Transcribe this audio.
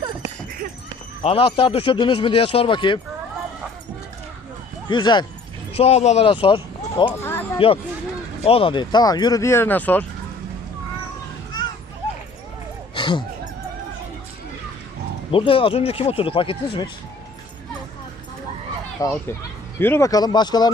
Anahtar düşürdünüz mü diye sor bakayım. Güzel. Şu ablalara sor. O, yok. O da değil. Tamam, yürü diğerine sor. Burada az önce kim oturdu fark ettiniz mi hiç? Ha, okey. Yürü bakalım başkalarına.